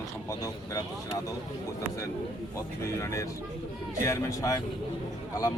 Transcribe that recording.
সম্পাদক বেলাত হোসেন আদর, উপস্থিত আছেন অত্র ইউনিয়নের চেয়ারম্যান সাহেব কালাম।